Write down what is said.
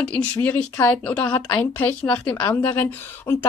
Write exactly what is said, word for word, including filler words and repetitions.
In Schwierigkeiten oder hat ein Pech nach dem anderen und